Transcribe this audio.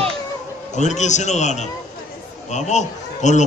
A ver quién se lo gana. Vamos con los